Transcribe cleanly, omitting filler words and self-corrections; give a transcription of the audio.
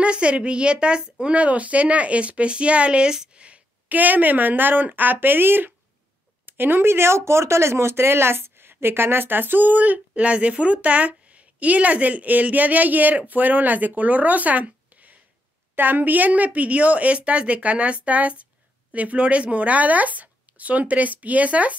Unas servilletas, una docena especiales que me mandaron a pedir. En un video corto les mostré las de canasta azul, las de fruta y las del el día de ayer fueron las de color rosa. También me pidió estas de canastas de flores moradas. Son 3 piezas.